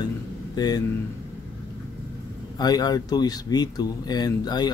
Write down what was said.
Then IR2 is V2 and